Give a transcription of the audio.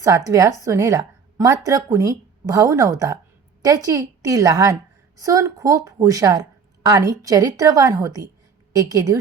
सातव्या सुनेला मात्र कुणी भाऊ नव्हता. त्याची ती लहान सून खूप हुशार आणि चरित्रवान होती. एके दिवशी.